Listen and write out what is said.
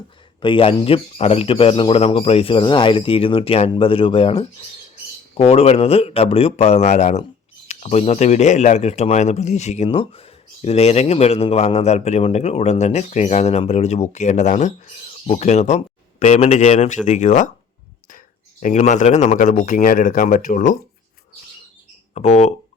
അപ്പോൾ ഈ 5 അഡൽട്ട് പെയറിനും കൂടെ നമുക്ക് പ്രൈസ് വരുന്നത് 1250 രൂപയാണ്. കോഡ് വരുന്നത് W14 ആണ്. അപ്പോൾ ഇന്നത്തെ വീഡിയോ എല്ലാവർക്കും ഇഷ്ടമായെന്ന് പ്രതീക്ഷിക്കുന്നു. ഇതിലേതെങ്കിലും പേര് നിങ്ങൾക്ക് വാങ്ങാൻ താല്പര്യമുണ്ടെങ്കിൽ ഉടൻ തന്നെ സ്ക്രീൻ കാണുന്ന നമ്പർ വിളിച്ച് ബുക്ക് ചെയ്യേണ്ടതാണ്. ബുക്ക് ചെയ്യുന്നപ്പം പേയ്മെൻറ്റ് ചെയ്യാനും ശ്രദ്ധിക്കുക. എങ്കിൽ മാത്രമേ നമുക്കത് ബുക്കിംഗ് ആയിട്ട് എടുക്കാൻ പറ്റുള്ളൂ. അപ്പോൾ.